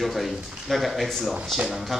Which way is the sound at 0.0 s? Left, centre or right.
Centre.